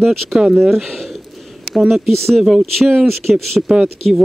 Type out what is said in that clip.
Dutch Kanner, on opisywał ciężkie przypadki.